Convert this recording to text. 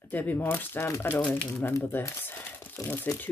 Debbie Moore stamp. I don't even remember this. So I'm going to say